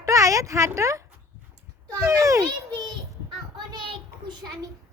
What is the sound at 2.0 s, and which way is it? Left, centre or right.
Speech, right.